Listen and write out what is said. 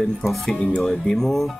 Profit in your demo.